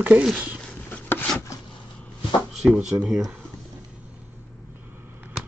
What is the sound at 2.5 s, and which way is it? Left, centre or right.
Speech, centre.